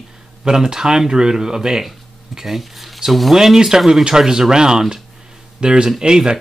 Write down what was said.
but on the time derivative of A. Okay? So when you start moving charges around, there's an A vector.